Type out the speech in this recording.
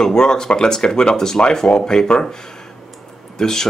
Works, but let's get rid of this live wallpaper. This